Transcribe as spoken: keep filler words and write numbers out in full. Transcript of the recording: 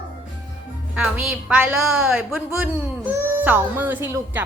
อ้าวมีไปเลย บุ้นบุ้นสองมือสิลูกจับ